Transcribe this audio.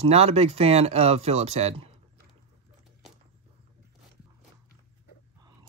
Not a big fan of Phillips head.